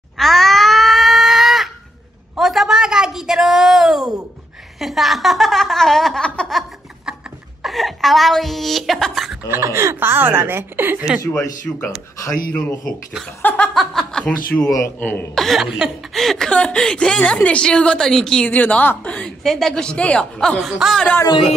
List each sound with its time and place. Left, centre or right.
0.2 s a sound: centre
7.6 s chuckle: centre
9.5 s speech: right
11.7 s speech: left
13.4 s laughter: left
13.7 s chuckle: centre
14.6 s a man's voice: left
15.0 s speech: left
15.3 s speech: centre
16.4 s a woman's voice: centre
19.4 s a woman's voice: centre
20.6 s speech: centre